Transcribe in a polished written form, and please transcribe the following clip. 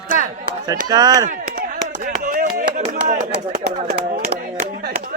षटकार.